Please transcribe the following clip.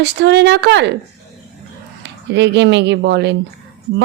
ধরে নাকাল? রেগে মেগে বলেন।